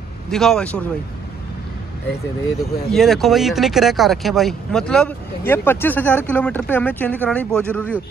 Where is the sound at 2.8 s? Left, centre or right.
Centre.